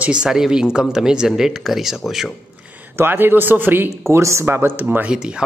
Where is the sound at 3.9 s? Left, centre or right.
Right.